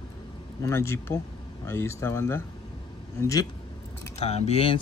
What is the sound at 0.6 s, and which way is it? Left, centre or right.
Speech, centre.